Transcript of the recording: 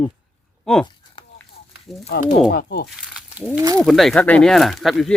โอ้ โอ้ โอ้ เพิ่นได้คักได้เนี่ยนะครับ อยู่ที่